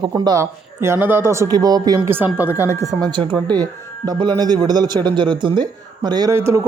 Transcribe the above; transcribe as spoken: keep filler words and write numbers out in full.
తప్పకుండా ఈ అన్నదాత సుఖీభవ పిఎం కిసాన్ పథకానికి సంబంధించినటువంటి డబ్బులు అనేది విడుదల చేయడం జరుగుతుంది. మరి ఏ రైతులు.